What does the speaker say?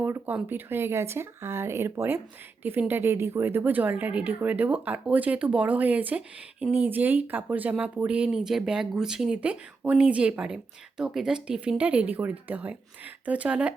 ওর complete হয়ে গেছে। আর এরপরে টিফিনটা রেডি করে দেবো, জলটা রেডি করে দেবো। আর ও যেহেতু বড় হয়েছে, নিজেই কাপড় জামা পরে নিজের ব্যাগ গুছিয়ে নিতে ও নিজেই পারে, তো ওকে জাস্ট টিফিনটা রেডি করে দিতে হয়। তো চলো।